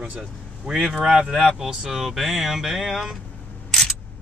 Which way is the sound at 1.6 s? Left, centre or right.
Centre.